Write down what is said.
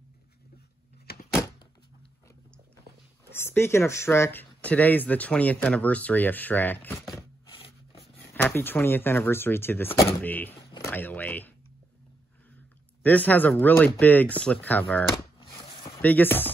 Speaking of Shrek, today's the 20th anniversary of Shrek. Happy 20th anniversary to this movie, by the way. This has a really big slipcover. Biggest